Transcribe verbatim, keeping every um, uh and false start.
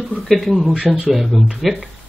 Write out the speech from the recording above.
Reciprocating motions we are going to get.